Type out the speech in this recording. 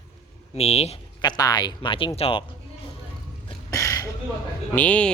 หมีกระต่ายหมาจิ้งจอก นี่